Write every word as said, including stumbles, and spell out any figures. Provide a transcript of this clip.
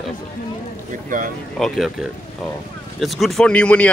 With dal. Okay, okay. Oh, it's good for pneumonia.